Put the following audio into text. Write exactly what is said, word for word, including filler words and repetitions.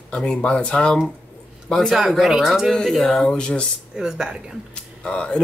I mean, by the time by the time We got we got around ready to do a video. it, yeah, it was just It was bad again. Uh, and